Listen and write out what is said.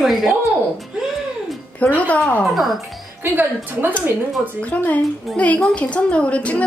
막 이래. 어. 별로다. 그러니까 장단점이 있는 거지. 그러네. 근데 이건 괜찮네. 우리 찍는.